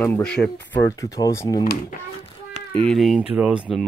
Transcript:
Membership for 2018, 2019.